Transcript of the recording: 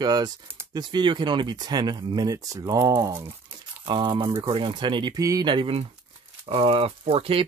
Because this video can only be 10 minutes long. I'm recording on 1080p, not even 4K.